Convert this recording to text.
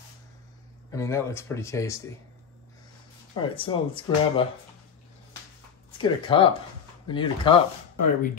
I mean, that looks pretty tasty. All right, so let's get a cup. We need a cup. All right, we